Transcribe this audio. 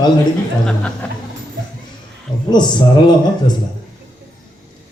கால் நடுங்கி பாடுவாங்க. அவ்வளோ சரளமாக பேசுகிறாங்க.